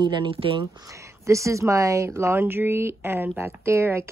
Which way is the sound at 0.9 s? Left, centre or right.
Right.